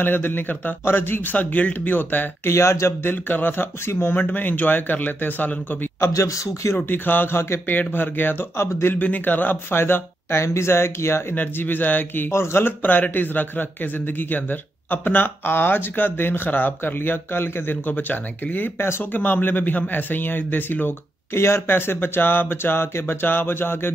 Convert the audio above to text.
खाने का दिल नहीं करता और अजीब सा गिल्ट भी होता है कि यार जब दिल कर रहा था उसी मोमेंट में एंजॉय कर लेते हैं सालन को भी। अब जब सूखी रोटी खा खा के पेट भर गया तो अब दिल भी नहीं कर रहा। अब फायदा, टाइम भी जाया किया, एनर्जी भी जाया की और गलत प्रायोरिटीज रख रख के जिंदगी के अंदर अपना आज का दिन खराब कर लिया कल के दिन को बचाने के लिए। पैसों के मामले में भी हम ऐसे ही हैं देसी लोग कि यार पैसे बचा बचा के बचा बचा के।